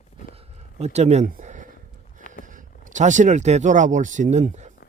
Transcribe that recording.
어쩌면 자신을 되돌아볼 수 있는